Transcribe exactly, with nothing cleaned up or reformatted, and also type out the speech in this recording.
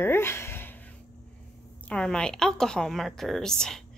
Here are my alcohol markers.